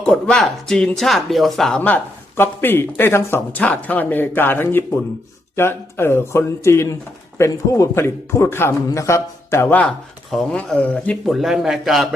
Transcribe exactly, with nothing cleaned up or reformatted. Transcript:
ปรากฏว่าจีนชาติเดียวสามารถก๊อปปี้ได้ทั้งสองชาติทั้งอเมริกาทั้งญี่ปุ่น จะเอ่อคนจีนเป็นผู้ผลิตผู้ทำนะครับ แต่ว่าของเอ่อญี่ปุ่นและอเมริกา